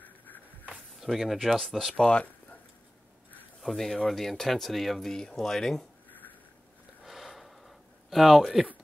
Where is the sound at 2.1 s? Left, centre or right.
Left.